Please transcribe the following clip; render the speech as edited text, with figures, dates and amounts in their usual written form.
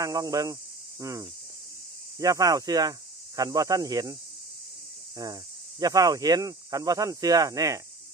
างลองเบิง อย่าฟ้าวเชื่อคันบ่ทันเห็น อย่าฟ้าวเห็นคันบ่ทันเชื่อแน่